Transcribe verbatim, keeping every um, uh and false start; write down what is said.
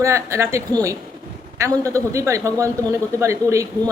আমরা রাতে ঘুমোই, এমনটা তো হতেই পারে, ভগবান তো মনে করতে পারে তোর এই ঘুম।